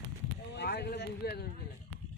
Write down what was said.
আর এগুলো বুঝবে।